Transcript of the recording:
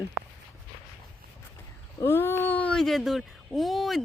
ওই যে দূর, ওই।